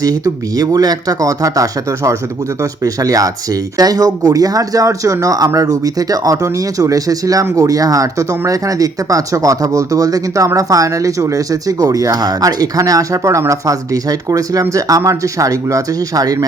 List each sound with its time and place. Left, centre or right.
0.0 s speech: right